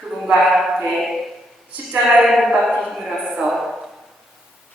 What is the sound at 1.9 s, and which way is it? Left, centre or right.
Speech, centre.